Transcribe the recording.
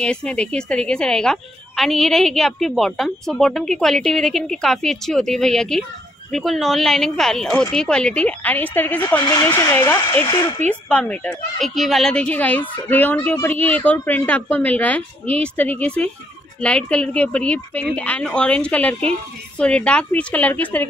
इसमें देखिए इस तरीके से रहेगा। एंड ये रहेगी आपकी bottom. So bottom की क्वालिटी भी देखिए इनकी काफ़ी अच्छी होती है भैया की, बिल्कुल नॉन लाइनिंग होती है क्वालिटी। एंड इस तरीके से कॉम्बिनेशन रहेगा 80 रुपीज़ पर मीटर। एक ये वाला देखिए गाइस, रेयॉन के ऊपर ये एक और प्रिंट आपको मिल रहा है। ये इस तरीके से लाइट कलर के ऊपर ये pink and orange colour के, sorry dark peach colour के इस तरीके।